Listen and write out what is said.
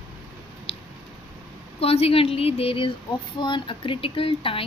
Consequently, there is often a critical time.